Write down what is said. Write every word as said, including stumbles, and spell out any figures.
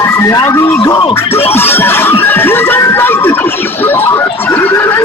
Here we go! フュージョンライト。